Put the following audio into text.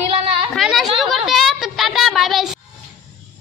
खाना शुरू करते हैं, तो tata bye bye.